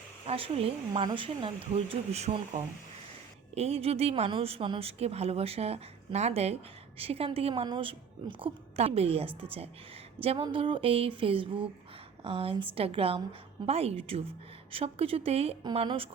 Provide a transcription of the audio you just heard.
আসলে মানুষের না ধৈর্য ভীষণ কম। এই যদি মানুষ মানুষকে ভালোবাসা না দেয়, সেখান থেকে মানুষ খুব বেরিয়ে আসতে চায়। যেমন ধরো এই ফেসবুক, ইনস্টাগ্রাম বা ইউটিউব, সব কিছুতেই মানুষ।